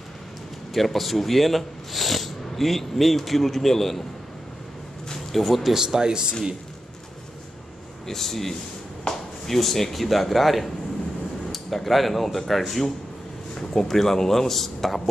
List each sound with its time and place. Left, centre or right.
0.7 s speech: centre
5.3 s speech: centre
5.8 s speech: centre
8.1 s a man's voice: centre